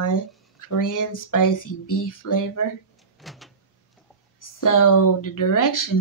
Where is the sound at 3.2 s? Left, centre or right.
Centre.